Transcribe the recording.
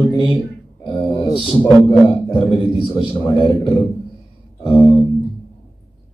ని సూపర్గా తెర మీద తీసుకొచ్చిన మా డైరెక్టర్.